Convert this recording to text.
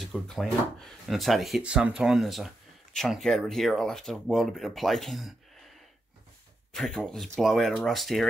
A good clean up, and it's had a hit sometime. There's a chunk out of it here. I'll have to weld a bit of plate in, prick all this blowout of rust here.